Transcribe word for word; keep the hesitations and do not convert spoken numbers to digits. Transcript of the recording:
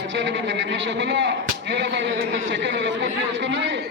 పద్దెనిమిది నిమిషముల ఇరవై ఐదు సెకండ్లు పూర్తి చేసుకున్నాయి.